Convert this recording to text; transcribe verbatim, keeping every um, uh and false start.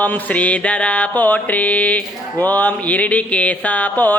ஓம் ஸ்ரீதரா போற்றி. ஓம் இருடிகேசா.